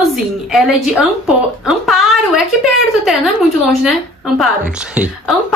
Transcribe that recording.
Ela é de Amparo, é aqui perto até, não é muito longe, né? Amparo. Não sei.